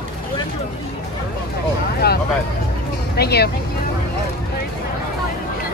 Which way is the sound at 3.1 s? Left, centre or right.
Left.